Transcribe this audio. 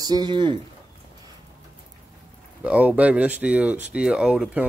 6 years. The old baby, that's still older.